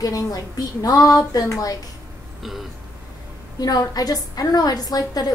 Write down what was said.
Getting like beaten up and like, you know, I don't know, I just liked that it